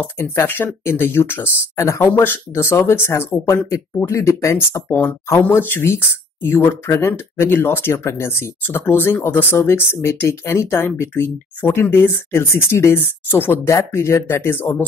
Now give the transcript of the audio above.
Of infection in the uterus. And how much the cervix has opened, it totally depends upon how much weeks you were pregnant when you lost your pregnancy. So the closing of the cervix may take any time between 14 days till 60 days. So for that period, that is almost